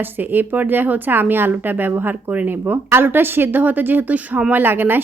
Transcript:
আসছে। এই পর্যায়ে হচ্ছে আমি আলুটা ব্যবহার করে নেব। আলুটা সেদ্ধ হতে যেহেতু সময় লাগে না,